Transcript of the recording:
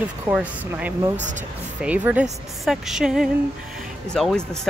Of course, my most favoritist section is always the stuff.